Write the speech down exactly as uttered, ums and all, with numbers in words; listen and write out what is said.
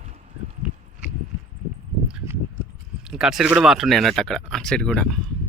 ఇంకా అటు సైడ్ కూడా వాటర్ ఉన్నాయి అన్నట్టు అక్కడ అటు సైడ్ కూడా.